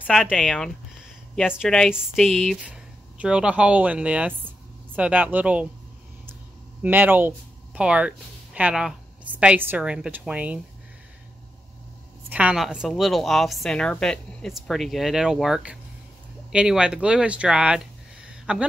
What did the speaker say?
Upside down. Yesterday, Steve drilled a hole in this, so that little metal part had a spacer in between. It's a little off center, but it's pretty good. It'll work. Anyway, the glue has dried. I'm going